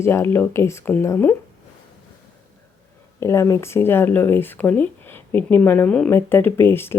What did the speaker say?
జార్లోకి వేసుకుందాము. ఇలా మిక్సీ జార్లో వేసుకొని వీటిని మనము మెత్తటి పేస్ట్.